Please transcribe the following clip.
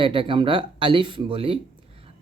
এটাকে আমরা আলিফ বলি।